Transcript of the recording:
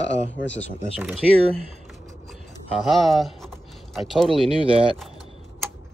Uh-oh, where's this one? This one goes here. Haha. I totally knew that.